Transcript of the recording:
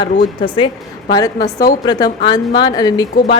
રોજ થશે. ભારતમાં સૌ પ્રથમ આંદામાન અને નિકોબાર.